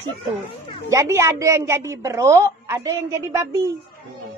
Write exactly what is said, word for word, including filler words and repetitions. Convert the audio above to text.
Situ. Jadi ada yang jadi beruk, ada yang jadi babi.